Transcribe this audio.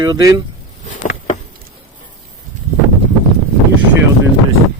Один. І ще один десь.